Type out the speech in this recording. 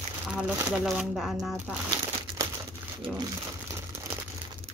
Halos 200 nata. Yun.